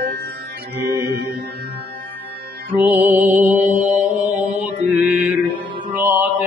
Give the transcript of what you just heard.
Proter.